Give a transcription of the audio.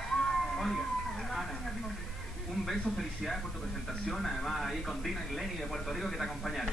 Oiga, Ana, un beso, felicidades por tu presentación, además ahí con Dina y Lenny de Puerto Rico que te acompañaron.